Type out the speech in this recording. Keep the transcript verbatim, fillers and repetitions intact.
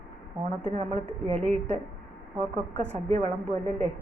ഓണത്തിന് നമ്മൾ ഇലയിട്ട് അവർക്കൊക്കെ സദ്യ വിളമ്പുമല്ലേ.